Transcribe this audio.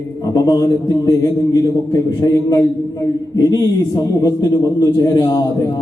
അപമാനത്തിന്റെ ഏതെങ്കിലുമൊക്കെ വിഷയങ്ങൾ ഇനി ഈ സമൂഹത്തിന് വന്നു ചേരാതെ.